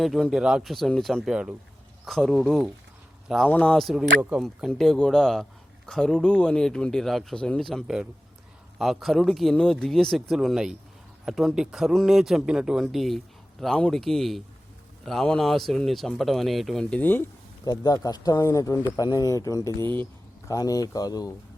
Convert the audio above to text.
అనేటువంటి రాక్షసుని చంపాడు. ఖరుడు రావణాసురుడి యొక్క కంటే కూడా ఖరుడు అనేటువంటి రాక్షసుని చంపాడు. ఆ ఖరుడికి ఎన్నో దివ్యశక్తులు ఉన్నాయి. అటువంటి ఖరుణ్ణే చంపినటువంటి రాముడికి రావణాసురుణ్ణి చంపడం అనేటువంటిది పెద్ద కష్టమైనటువంటి పని అనేటువంటిది కానే కాదు.